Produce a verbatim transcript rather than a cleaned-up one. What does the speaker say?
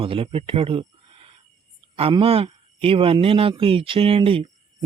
మొదలుపెట్టాడు. అమ్మా, ఇవన్నీ నాకు ఇచ్చేయండి.